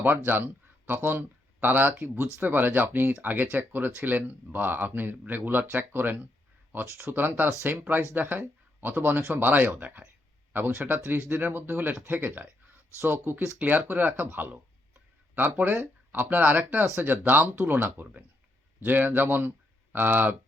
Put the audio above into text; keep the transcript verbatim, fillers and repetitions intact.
আবার যান, তখন তারা কি বুঝতে পারে যে আপনি আগে চেক করেছিলেন বা আপনি রেগুলার চেক করেন, সুতরাং তারা সেম প্রাইস দেখায় অথবা অনেক সময় বাড়াইও দেখায়, এবং সেটা ত্রিশ দিনের মধ্যে হলে এটা থেকে যায়। So cookies clear করে রাখা ভালো। তারপরে আপনার আরেকটা আছে যে দাম তুলনা করবেন, যে যেমন।